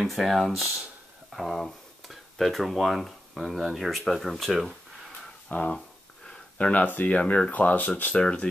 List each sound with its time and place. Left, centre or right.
0.0 s speech: centre
5.5 s speech: left
8.2 s speech: left